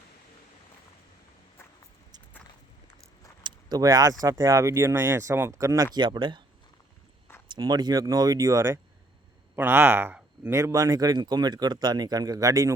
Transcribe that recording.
તો ભાઈ, આજ સાથે આ વિડીયોને અહીંયા સમાપ્ત કરી નાખીએ આપણે. મળીશું એક નવો વિડીયો હારે. પણ હા, મહેરબાની કરીને કોમેન્ટ કરતા નહીં, કારણ કે ગાડીનું.